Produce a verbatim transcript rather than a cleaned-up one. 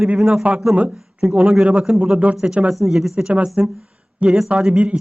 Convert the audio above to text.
Birbirinden farklı mı? Çünkü ona göre bakın burada dört seçemezsin, yedi seçemezsin. Geriye sadece bir.